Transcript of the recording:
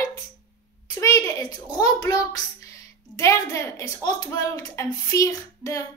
Tweede is Roblox. Derde is Oddworld. En vierde